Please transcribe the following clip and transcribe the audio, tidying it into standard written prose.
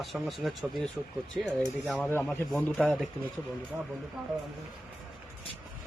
সঙ্গে সঙ্গে ছবি শুট করছি। আর এদিকে আমার সেই বন্ধুটা দেখতে পাচ্ছ, বন্ধুটা।